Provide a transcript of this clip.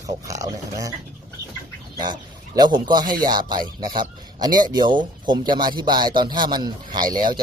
ขาวๆเนี่ยนะฮะ นะแล้วผมก็ให้ยาไปนะครับ อันเนี้ยเดี๋ยวผมจะมาอธิบายตอนถ้ามันหายแล้วจะ